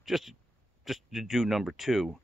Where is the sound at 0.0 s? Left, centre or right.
Centre.